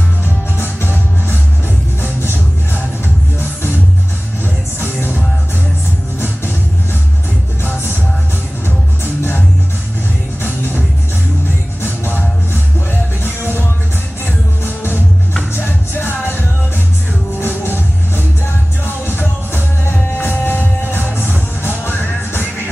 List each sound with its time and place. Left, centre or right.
0.6 s music: left
2.0 s music: left
4.7 s music: left
6.1 s music: left
8.6 s music: left
11.8 s music: left
13.2 s music: left